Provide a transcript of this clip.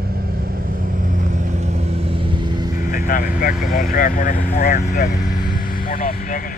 Hey, Tommy. Effective on track, number 407. 407.